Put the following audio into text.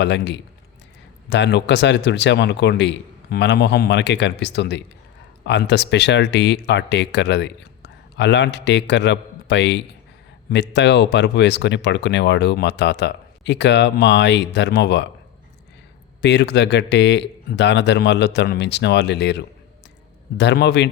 పలంగి. దాన్ని ఒక్కసారి తుడిచామనుకోండి, మన మొహం మనకే కనిపిస్తుంది. అంత స్పెషాలిటీ ఆ టేక్కర్రది. అలాంటి టేక్కర్రపై మెత్తగా ఓ పరుపు వేసుకొని పడుకునేవాడు మా తాత. ఇక మా ఆయి ధర్మవ్వ పేరుకు తగ్గట్టే దాన ధర్మాల్లో తనను మించిన వాళ్ళు లేరు. ధర్మవ్వ.